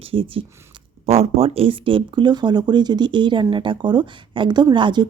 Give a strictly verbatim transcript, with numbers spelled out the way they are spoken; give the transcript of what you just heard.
দেখিয়েছি। পরপর এই স্টেপগুলো ফলো করে যদি এই রান্নাটা করো, একদম রাজকীয়।